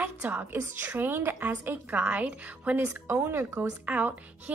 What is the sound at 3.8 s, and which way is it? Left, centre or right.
Speech, right.